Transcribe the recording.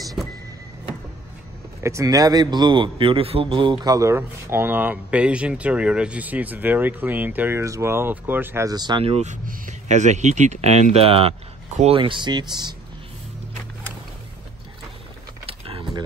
It's navy blue, beautiful blue color on a beige interior. As you see, it's a very clean interior as well. Of course, has a sunroof, has a heated and cooling seats. I'm gonna